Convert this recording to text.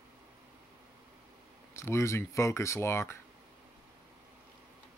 It's losing focus lock.